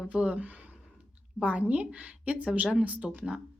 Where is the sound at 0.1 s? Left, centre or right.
Right.